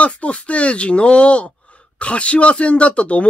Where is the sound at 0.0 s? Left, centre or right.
Left.